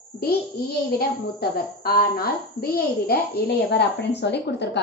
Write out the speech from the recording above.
D இயை விட மூத்தவர் ஆனால் பியை விட இளையவர் அப்படின்னு சொல்லி கொடுத்திருக்காங்க.